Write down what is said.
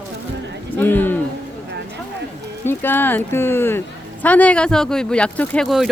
그러니까 그 산에 가서 그 뭐 약초 캐고.